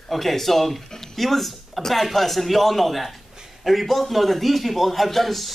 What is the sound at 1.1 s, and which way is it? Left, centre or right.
A man's voice, centre.